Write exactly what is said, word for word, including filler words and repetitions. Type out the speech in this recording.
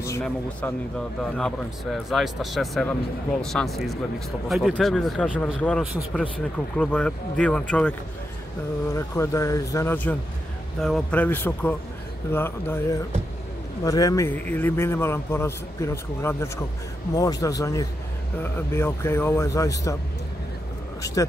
Ne mogu sad ni da, da nabrojim sve. Zaista šest sedam gol šanse izglednih sto posto. Ajde tebi da kažem, razgovarao sam s predsednikom kluba, je divan čovek, rekao je da je iznenađen, da je ovo previsoko, da, da je remi ili minimalan poraz Pirotskog Radničkog možda za njih bio okej, ovo je zaista šteta.